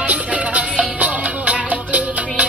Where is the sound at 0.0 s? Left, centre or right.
Right.